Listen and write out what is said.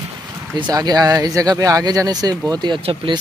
इस जगह पे आगे जाने से बहुत ही अच्छा प्लेस।